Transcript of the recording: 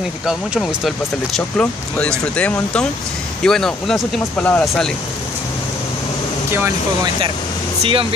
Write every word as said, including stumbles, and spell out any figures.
Significado mucho, me gustó el pastel de choclo, lo disfruté un montón. Y bueno, unas últimas palabras, Ale. ¿Qué más les puedo comentar? Sigan.